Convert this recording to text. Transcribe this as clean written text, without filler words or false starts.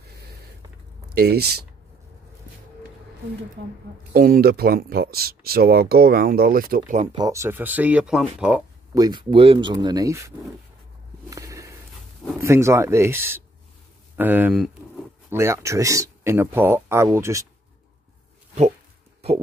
is under plant pots. Under plant pots. So I'll go around, I'll lift up plant pots. If I see a plant pot with worms underneath, things like this, liatris in a pot, I will just put